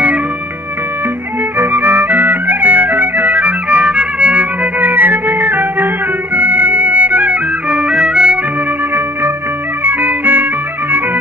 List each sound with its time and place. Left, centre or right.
1.6 s music: right; by 8.4 s centre
9.8 s music: right